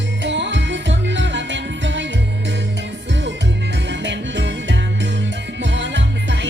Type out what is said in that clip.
ขอกุศลเนาะละแม่นซอยอยู่ สู้ขึ้นนั่นละแม่นโด่งดัง หมอลำสาย